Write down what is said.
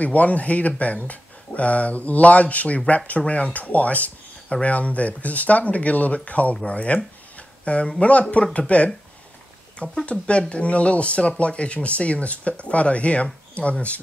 One heaterband largely wrapped around twice around there because it's starting to get a little bit cold where I am. When I put it to bed, I put it to bed in a little setup like as you can see in this photo here, on this